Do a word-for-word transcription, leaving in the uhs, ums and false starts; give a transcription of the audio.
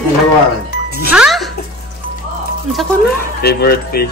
In the world. Ha? Unsa ko no? Favorite fish.